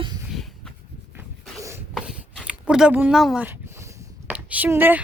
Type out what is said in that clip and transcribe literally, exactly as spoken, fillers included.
Burada bundan var. Şimdi.